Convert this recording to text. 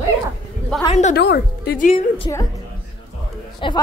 Yeah, behind the door. Did you even check? If I